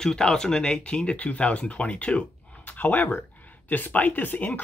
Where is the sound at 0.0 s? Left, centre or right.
Centre.